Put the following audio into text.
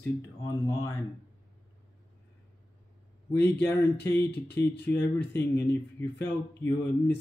Online. We guarantee to teach you everything, and if you felt you were